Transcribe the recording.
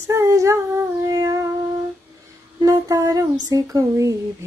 सजाया, न तारों से कोई।